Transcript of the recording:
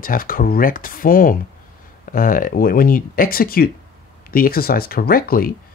To have correct form. When you execute the exercise correctly,